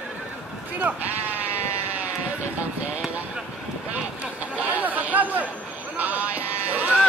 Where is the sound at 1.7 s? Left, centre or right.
Right.